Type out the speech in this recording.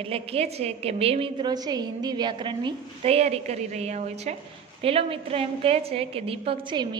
એટલે કે છે કે બે મિત્રો છે હિન્દી વ્યાકરણની તૈયારી કરી રહ્યા હોય છે. પેલો મિત્ર એમ કહે છે કે દીપક છે.